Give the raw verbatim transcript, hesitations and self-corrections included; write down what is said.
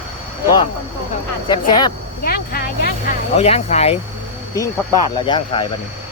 บ่ แซ่บแซ่บ ย่างขายย่างขาย เอาย่างขายปิ้งผักบาทละย่างขายบัดนี้